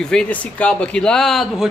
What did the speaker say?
Vem desse cabo aqui lá do